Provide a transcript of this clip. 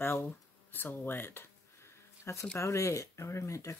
Belle silhouette. That's about it. Ornament.